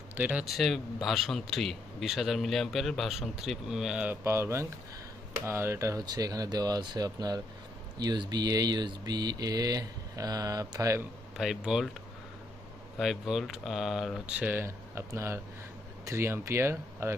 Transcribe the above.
তো এটা হচ্ছে ভার্সন 3, 20,000 মিলিঅ্যাম্পিয়ারের version 3 power bank. আর এটা হচ্ছে এখানে দেওয়া আছে আপনার USB A, USB A, 5 volt, 5 volt, আর হচ্ছে আপনার 3 অ্যাম্পিয়ার, আর।